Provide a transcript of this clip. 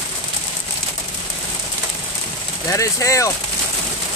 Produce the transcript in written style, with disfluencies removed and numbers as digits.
That is hail.